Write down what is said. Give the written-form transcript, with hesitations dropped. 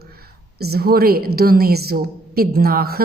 Згори донизу під нахилом.